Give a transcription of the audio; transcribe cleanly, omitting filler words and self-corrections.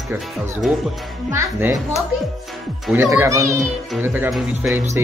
As roupas, né? Roupa. Hoje nós tá gravando um vídeo diferente pra vocês.